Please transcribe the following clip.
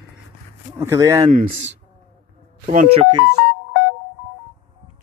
Look at the ends. Come on, Chuckies.